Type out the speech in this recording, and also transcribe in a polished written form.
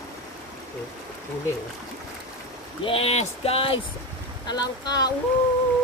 Oh, huli oh. Yes guys! Talangka! Woo!